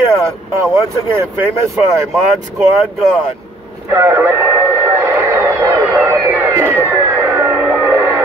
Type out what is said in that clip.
Yeah, once again, Famous Five, Mod Squad gone.